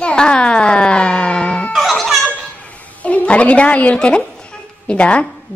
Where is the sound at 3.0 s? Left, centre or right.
Left.